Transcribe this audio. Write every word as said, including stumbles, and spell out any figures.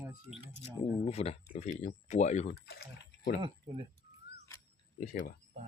อู้ฝุ่นอ่ะลูกพี่ยังปัวอยู่พุ่น พุ่นอ่ะ คุณดิ นี่ใช่ปะ